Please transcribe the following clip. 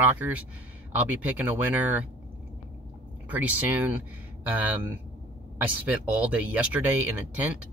Rockerz. I'll be picking a winner pretty soon. I spent all day yesterday in a tent.